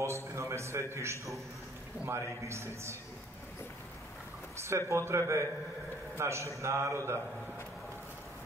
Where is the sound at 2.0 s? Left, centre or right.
Right.